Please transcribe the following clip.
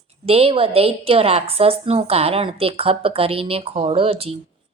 દેવ દૈત્ય રાક્ષસનું કારણ તે ખપ કરીને ખોળોજી.